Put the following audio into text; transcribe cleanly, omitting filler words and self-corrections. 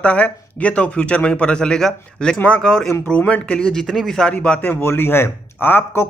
है ये तो फ्यूचर में ही पता चलेगा। लेकिन मार्क और इम्प्रूवमेंट के लिए जितनी भी सारी बातें बोली हैं, आपको।